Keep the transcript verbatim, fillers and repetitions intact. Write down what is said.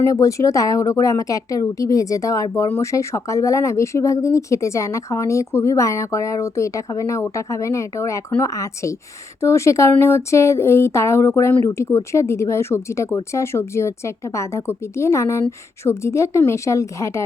বলছিল তাড়াহুড়ো করে আমাকে একটা রুটি ভেজে দাও। আর বরমশাই সকালবেলা না বেশিরভাগ দিনই খেতে চায় না, খাওয়া নিয়ে খুবই বায়না করে, আর ও তো এটা খাবে না ওটা খাবে না, এটা ওর এখনও আছেই। তো সে কারণে হচ্ছে এই তাড়াহুড়ো করে আমি রুটি করছি, আর দিদিভাই সবজিটা করছে। আর সবজি হচ্ছে একটা বাঁধাকপি দিয়ে নানান সবজি দিয়ে একটা মেশাল ঘ্যাট।